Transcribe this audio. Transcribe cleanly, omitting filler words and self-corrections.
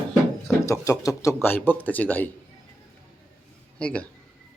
चक चक चक चक घाई बघ त्याची घाई आहे का?